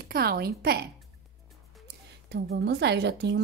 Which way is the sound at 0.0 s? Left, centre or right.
Right.